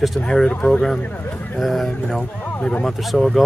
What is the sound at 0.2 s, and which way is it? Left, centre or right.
Speech, centre.